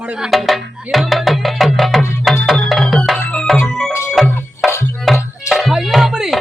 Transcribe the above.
வேண்டும். ஐயாமணி.